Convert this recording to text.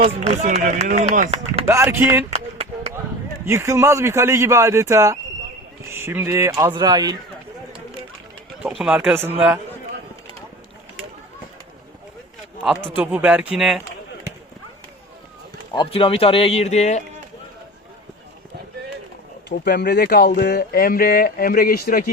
Bir pozisyon hocam, inanılmaz. Berkin yıkılmaz bir kale gibi adeta. Şimdi Azrail topun arkasında. Attı topu Berkin'e. Abdülhamit araya girdi. Top Emre'de kaldı. Emre geçti rakip.